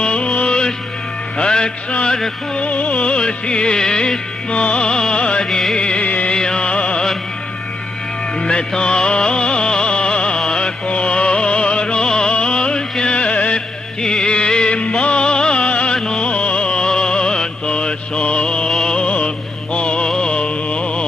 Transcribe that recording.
Εξ αρχούς εις Μαρίαν μετά χορών και τυμπάνων το σώμα.